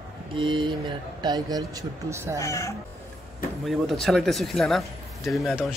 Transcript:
ये मेरा टाइगर छोटू सा है, मुझे बहुत अच्छा लगता है इसको खिलाना जब भी मैं आता हूँ।